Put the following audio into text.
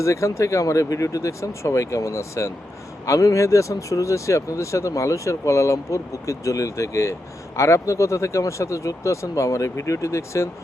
যেখান থেকে আমার এই ভিডিওটি দেখছেন সবাই কেমন আছেন? আমি মেহেদী হাসান সুরজ আছি আপনাদের সাথে মালয়েশিয়ার কুয়ালালামপুর বুকিত জলিল থেকে। আর আপনি কোথা থেকে আমার সাথে যুক্ত আছেন বা আমার এই ভিডিওটি দেখছেন,